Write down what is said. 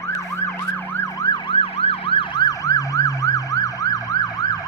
(no speech)